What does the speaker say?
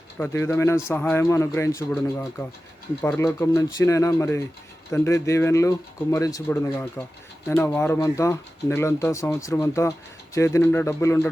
ప్రతి విధమైన సహాయం అనుగ్రహించబడును గాక. పరలోకం నుంచి నైనా మరి తండ్రి దీవెనలు కుమ్మరించబడును గాక. నైనా వారమంతా, నెలంతా, సంవత్సరం అంతా చేతి నిండా డబ్బులు.